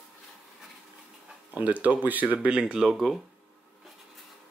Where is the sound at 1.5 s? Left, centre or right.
Right.